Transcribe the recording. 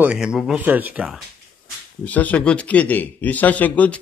Him, Bubluszeczka. You're such a good kitty. You're such a good